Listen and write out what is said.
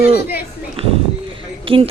কিন্তু।